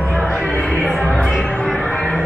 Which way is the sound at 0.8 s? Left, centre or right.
Centre.